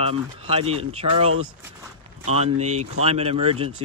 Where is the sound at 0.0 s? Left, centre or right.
Centre.